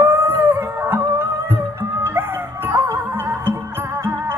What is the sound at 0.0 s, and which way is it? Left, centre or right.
Music, right.